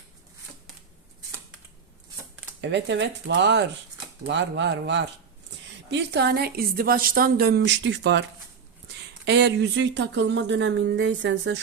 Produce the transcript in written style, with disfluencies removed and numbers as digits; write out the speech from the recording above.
Evet, var. Var, var, var. Bir tane izdivaçtan dönmüşlük var. Eğer yüzük takılma dönemindeysense.